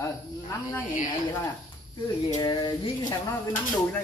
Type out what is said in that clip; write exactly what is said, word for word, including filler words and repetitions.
Ờ, nắm nó nhẹ nhẹ vậy thôi à, cứ về dí theo nó, cứ nắm đuôi nó.